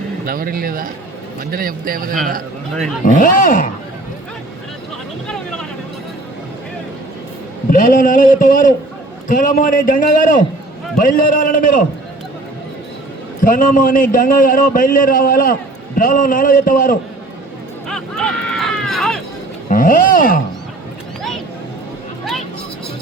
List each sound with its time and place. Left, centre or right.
0.3 s a man's voice: right
3.0 s a man's voice: left
7.7 s a man's voice: left
13.4 s a man's voice: left
17.8 s a sound: centre
19.7 s speech: left
21.2 s a sound: centre